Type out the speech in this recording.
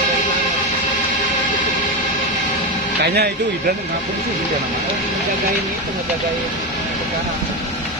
Kayaknya itu hidran ngapung sih dia namanya. Ngejagain itu, ngejagain sekarang.